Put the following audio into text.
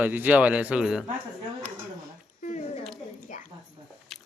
ती जेवायला सगळेजण.